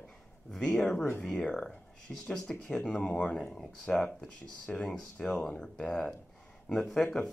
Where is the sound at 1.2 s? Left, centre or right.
Centre.